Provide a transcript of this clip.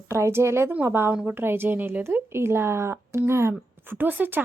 Try చేయలేదు, మా బావను కూడా ట్రై చేయలేదు. ఇలా ఇంకా ఫొటోస్.